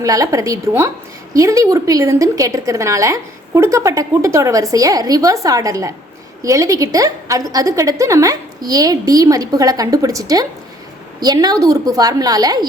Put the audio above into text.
ஃபார்முலாவில் பிரதிட்டுருவோம். இறுதி உறுப்பிலிருந்துன்னு கேட்டிருக்கிறதுனால கொடுக்கப்பட்ட கூட்டுத்தொடர் வரிசையை ரிவர்ஸ் ஆர்டரில் எழுதிக்கிட்டு அதுக்கடுத்து நம்ம ஏ டி மதிப்புகளை கண்டுபிடிச்சிட்டு என்னாவது உறுப்பு ஃபார்முலாவில்.